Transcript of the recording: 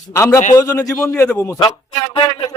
আমরা প্রয়োজনে জীবন দিয়ে দেবো।